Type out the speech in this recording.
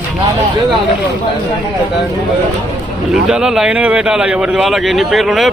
నిమిషాలు లైన్గా పెట్టాలా, ఎవరిది వాళ్ళకి ఎన్ని పేర్లు ఉన్నాయో.